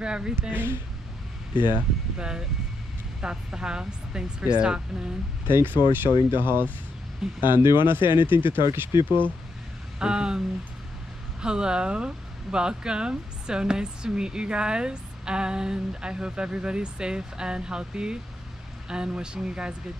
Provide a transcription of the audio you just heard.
Everything. But that's the house. Thanks for stopping in. Thanks for showing the house. And do you wanna say anything to Turkish people? Hello, welcome. So nice to meet you guys, and I hope everybody's safe and healthy, and wishing you guys a good